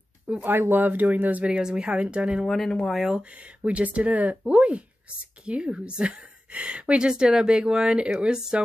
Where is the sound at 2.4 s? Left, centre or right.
Centre.